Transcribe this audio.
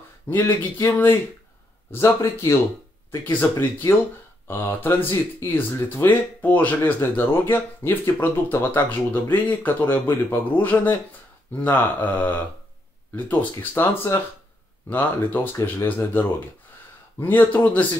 Нелегитимный запретил, таки запретил транзит из Литвы по железной дороге нефтепродуктов, а также удобрений, которые были погружены на литовских станциях на литовской железной дороге. Мне трудно сейчас.